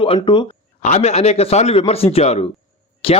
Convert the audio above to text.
అంటూ ఆమె అనేకసార్లు విమర్శించారు.